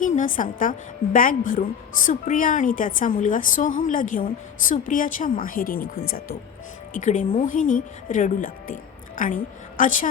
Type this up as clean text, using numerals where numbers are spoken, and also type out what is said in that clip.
न सांगता बॅग भरून सुप्रिया आणि त्याचा मुलगा सोहमला घेऊन सुप्रियाच्या माहेरी निघून जातो. इकडे मोहिनी रडू लागते आणि अचानक.